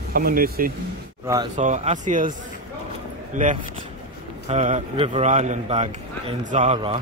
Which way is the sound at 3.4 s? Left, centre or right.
Right.